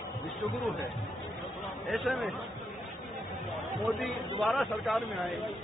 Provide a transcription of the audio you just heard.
विश्वगुरु है। ऐसे में मोदी दोबारा सरकार में आए।